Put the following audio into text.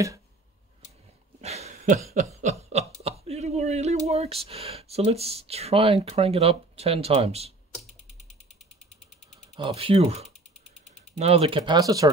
It really works. So let's try and crank it up 10 times. Oh, phew. Now the capacitor